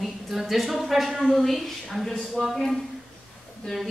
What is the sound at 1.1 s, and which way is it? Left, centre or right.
Speech, centre.